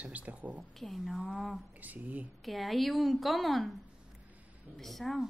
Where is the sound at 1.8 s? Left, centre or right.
Right.